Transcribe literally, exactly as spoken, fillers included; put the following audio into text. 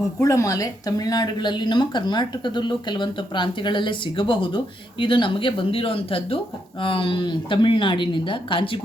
ಬಕುಳಮಾಲೆ ತಮಿಳುನಾಡುಗಳಲ್ಲಿ, ನಮ್ಮ ಕರ್ನಾಟಕದಲ್ಲೂ ಕೆಲವೊಂದು ಪ್ರಾಂತ್ಯಗಳಲ್ಲೇ ಸಿಗಬಹುದು. ಇದು ನಮಗೆ ಬಂದಿರುವಂಥದ್ದು ತಮಿಳುನಾಡಿನಿಂದ, ಕಾಂಚಿ.